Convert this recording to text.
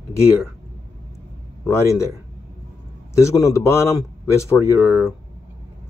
gear right in there. This one on the bottom is for your